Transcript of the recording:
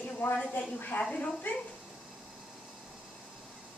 You wanted that you haven't opened?